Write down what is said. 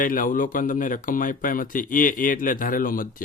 એટલે અવલોકન તમને રકમમાં આપ્યા, એમાંથી એ એટલે ધારેલો મધ્યક.